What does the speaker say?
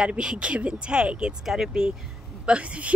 Got to be a give and take. It's got to be both of you.